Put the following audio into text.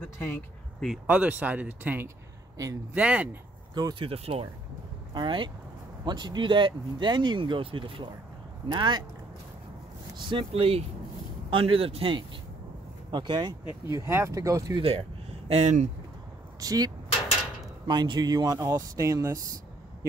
The tank, the other side of the tank, and then go through the floor. All right? Once you do that, then you can go through the floor. Not simply under the tank. Okay? You have to go through there. And cheap, mind you, you want all stainless.